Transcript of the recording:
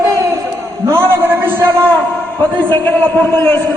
4 నిమిషాల 10 సెకండ్ల పూర్తి చేసుకున్నారు.